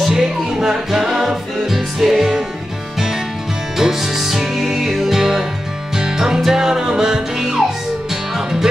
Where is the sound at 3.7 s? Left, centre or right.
Centre.